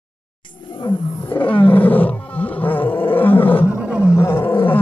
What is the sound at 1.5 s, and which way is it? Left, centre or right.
Roar, left.